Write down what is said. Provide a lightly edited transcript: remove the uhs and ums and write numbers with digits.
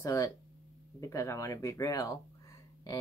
Because I want to be real.